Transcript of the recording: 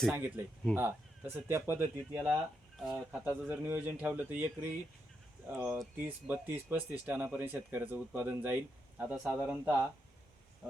सांगितलंय. हा, तसं त्या पद्धतीत याला खताचं जर नियोजन ठेवलं तर एकरी 30, 32, 35 टनापर्यंत शेतकऱ्याचं उत्पादन जाईल. आता साधारणतः.